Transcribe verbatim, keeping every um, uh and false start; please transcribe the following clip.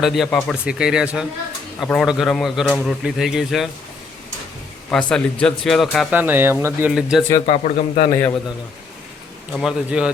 અડદિયા પાપડ શેકાઈ રહ્યા છે. આપણા માટે ગરમ ગરમ રોટલી થઈ ગઈ છે. પાછા લિજ્જત સિવાય તો ખાતા નહીં. અમને દિવસ લિજ્જત સિવાય પાપડ ગમતા નહીં આ બધાના. અમારે તો જે.